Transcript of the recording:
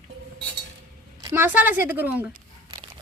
Masala சேர்த்துக்குருவோங்க.